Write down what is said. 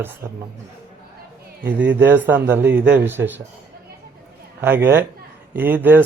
ನಮಗೆ ಇದು ಈ ದೇವಸ್ಥಾನದಲ್ಲಿ ಇದೇ ವಿಶೇಷ. ಹಾಗೆ ಈ.